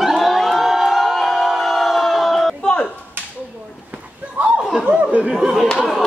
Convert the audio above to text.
Ball.